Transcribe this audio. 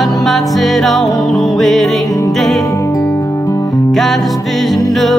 Might said on a wedding day. Got this vision of.